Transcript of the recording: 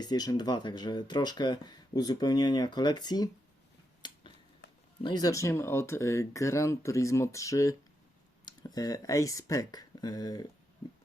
PlayStation 2, także troszkę uzupełnienia kolekcji. No i zaczniemy od Gran Turismo 3 A-Spec.